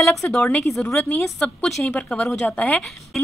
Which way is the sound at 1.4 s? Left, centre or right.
Centre.